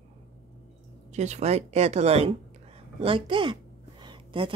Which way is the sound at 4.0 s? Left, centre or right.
Right.